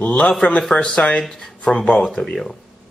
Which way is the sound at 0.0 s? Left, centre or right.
Left.